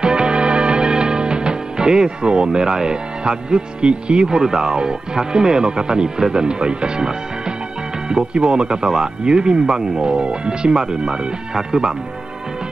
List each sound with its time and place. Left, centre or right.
0.0 s music: right
8.1 s speech: right